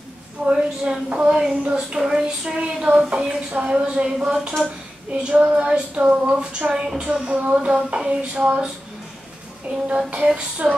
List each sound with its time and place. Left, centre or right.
0.5 s a woman's voice: right
2.0 s a woman's voice: centre
9.8 s a woman's voice: right